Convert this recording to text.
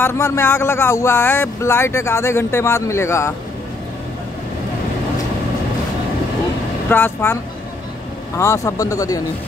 Transformer में आग लगा हुआ है, लाइट एक आधे घंटे बाद मिलेगा। ट्रांसफार्मर हाँ सब बंद कर दिया। नहीं।